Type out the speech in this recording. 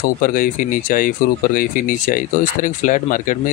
ऊपर गई फिर नीचे आई, फिर ऊपर गई फिर नीचे आई। तो इस तरह की फ्लैट मार्केट में।